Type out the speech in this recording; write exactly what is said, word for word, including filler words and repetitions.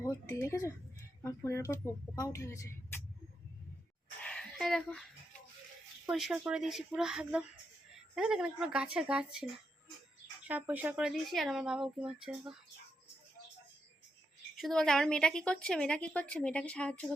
ভর্তি, দেখেছো? আমার ফোনের উপর পোকা উঠে গেছে। এই দেখো, পরিষ্কার করে দিয়েছি পুরো একদম। দেখো, এখানে পুরো গাছে গাছ ছিল, সব পরিষ্কার করে দিয়েছি। আর আমার বাবা উকি মারছে দেখো, শুধু বলছে আমার মেয়েটা কি করছে, মেয়েটা কি করছে, মেয়েটাকে সাহায্য।